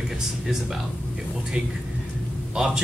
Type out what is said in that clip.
Is about. It will take objects.